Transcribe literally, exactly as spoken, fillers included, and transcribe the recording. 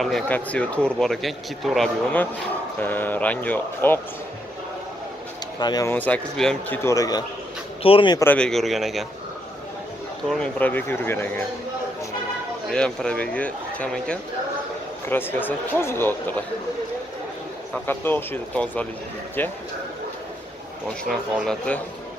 Captiva to'rt bor ekan, ikki to'rt объем i, rangi oq. Mana ham o'n sakkiz, bu ham ikki to'rt ekan. To'rt ming пробег yurgan ekan. To'rt ming пробег yurgan ekan. Bu ham пробег i kam ekan. Краска si toza deyaptilar. Haqiqatda o'xshaydi tozaligiga. Mashina holati.